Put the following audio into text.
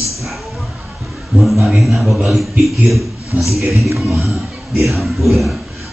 Mun manehna babalik pikir masih keneh di kumaha, dihampura.